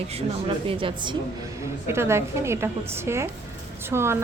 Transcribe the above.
আমরা পেয়ে যাচ্ছি। এটা দেখেন, এটা হচ্ছে 6 আনা।